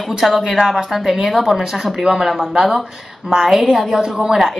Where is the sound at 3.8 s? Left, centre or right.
Centre.